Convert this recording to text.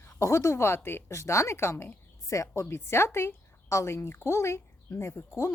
Годувати жданиками – це обіцяти, але ніколи не виконувати.